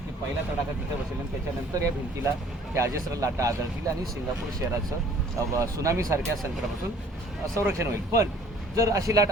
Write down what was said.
की पहिला तडाखा तिथे बसेल आणि त्याच्यानंतर या भिंतीला त्या अजस्र लाटा आदळतील आणि सिंगापूर शहराचं सुनामीसारख्या संकटापासून संरक्षण होईल. पण जर अशी लाट